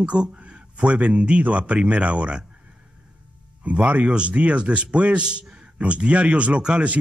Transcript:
Fue vendido a primera hora. Varios días después, los diarios locales y